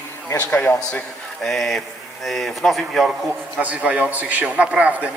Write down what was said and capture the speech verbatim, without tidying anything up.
Mieszkających e, e, w Nowym Jorku, nazywających się naprawdę.